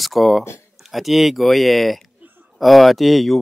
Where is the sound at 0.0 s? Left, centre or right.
Centre.